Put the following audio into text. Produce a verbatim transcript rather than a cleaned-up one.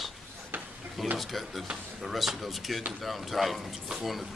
The police got the, arrested those kids in downtown, going to